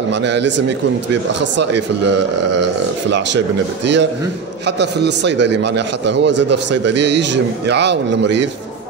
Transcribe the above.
معناها لازم يكون طبيب أخصائي في الأعشاب النباتية، حتى في الصيدلي، معناها حتى هو زاد في الصيدلية يجم يعاون المريض.